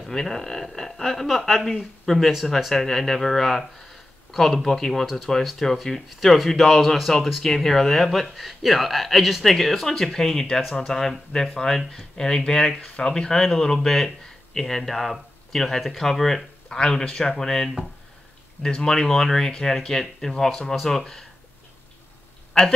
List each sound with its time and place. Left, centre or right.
0.0 s speech: centre
16.6 s speech: centre
22.5 s speech: centre